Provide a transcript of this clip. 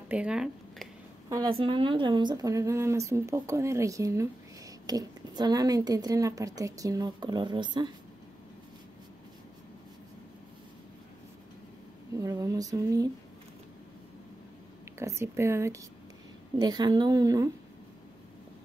Pegar a las manos le vamos a poner nada más un poco de relleno que solamente entre en la parte aquí en el color rosa. Volvemos a unir casi pegado aquí, dejando uno.